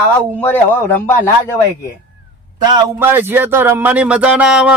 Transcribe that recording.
આવા ઉંમરે હવે રમવા ના જવાય કે. તા ઉંમરે છીએ તો રમવાની મજા ના આવે.